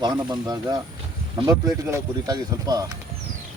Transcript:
ವಾಹನ ಬಂದಾಗ ನಂಬರ್ ಪ್ಲೇಟ್ಗಳ ಕುರಿತಾಗಿ ಸ್ವಲ್ಪ.